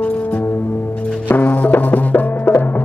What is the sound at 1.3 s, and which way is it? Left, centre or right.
Music, left.